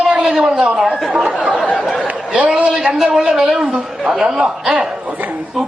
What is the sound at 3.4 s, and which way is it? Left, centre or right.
Speech, right.